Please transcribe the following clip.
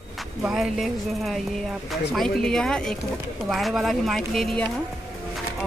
Wireless जो है ये आप माइक लिया है, एक वायर वाला भी माइक ले लिया है।